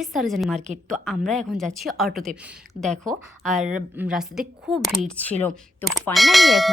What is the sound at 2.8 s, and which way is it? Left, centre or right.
Speech, left.